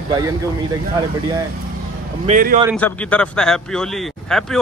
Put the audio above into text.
भाई इनकी उम्मीद है कि सारे बढ़िया हैं। मेरी और इन सब की तरफ से हैप्पी होली। हैप्पी।